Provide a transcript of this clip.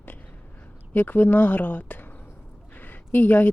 Як виноград. І ягід.